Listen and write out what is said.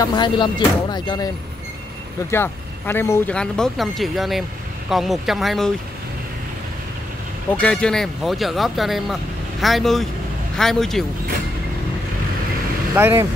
125 triệu mẫu này cho anh em. Được chưa? Anh em mua cho anh bớt 5 triệu cho anh em, còn 120. Ok chưa anh em? Hỗ trợ góp cho anh em 20 triệu. Đây anh em.